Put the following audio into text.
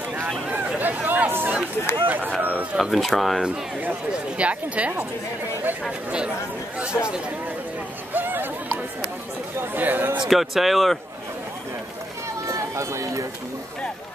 I have. I've been trying. Yeah, I can tell. Let's go, Taylor. Yeah. I was like,